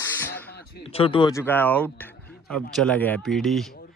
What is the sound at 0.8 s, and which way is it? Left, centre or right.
A man's voice, centre.